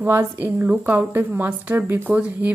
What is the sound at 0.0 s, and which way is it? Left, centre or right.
Speech, right.